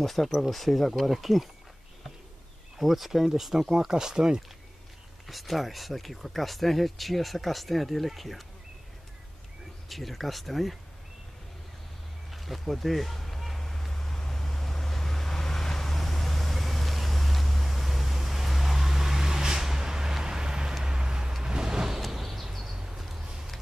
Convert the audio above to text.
Mostrar para vocês agora aqui outros que ainda estão com a castanha. Está isso aqui com a castanha, a gente tira essa castanha dele aqui, ó. Tira a castanha para poder.